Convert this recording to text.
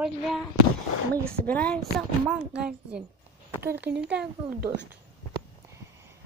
Сегодня мы собираемся в магазин. Только не дай бог дождь.